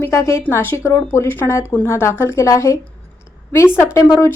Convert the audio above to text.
भूमिका घेत Nashik road police ठाण्यात गुन्हा दाखल केला आहे. 20 सप्टेंबर रोजी.